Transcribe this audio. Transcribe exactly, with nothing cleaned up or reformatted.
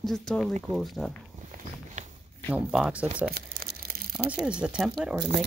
Just totally cool stuff. Little box. It's a, I want to say this is a template or to make.